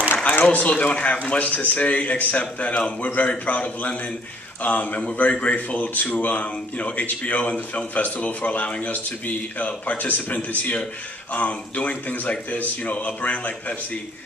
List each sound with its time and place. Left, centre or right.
0.4 s speech: left